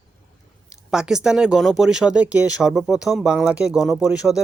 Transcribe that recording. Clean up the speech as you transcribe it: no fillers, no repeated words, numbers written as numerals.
পাকিস্তানের গণপরিষদে কে সর্বপ্রথম বাংলাকে গণপরিষদের